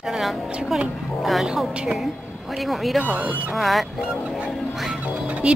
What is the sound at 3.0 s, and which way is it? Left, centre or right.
Speech, right.